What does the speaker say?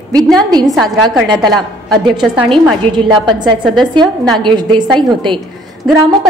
विज्ञान दिन साजरा करण्यात आला. अध्यक्षस्थानी माजी जिल्हा पंचायत सदस्य नागेश देसाई होते. ग्राम.